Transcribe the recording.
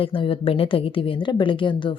Like ನಾವು ಇವತ್ತು ಬೆಣ್ಣೆ ತೆಗಿತೀವಿ ಅಂದರೆ ಬೆಳಗ್ಗೆ ಒಂದು.